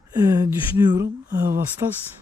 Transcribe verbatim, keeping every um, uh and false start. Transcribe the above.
E, düşünüyorum. E, was das?